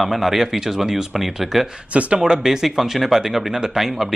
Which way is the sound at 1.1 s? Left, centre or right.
Centre.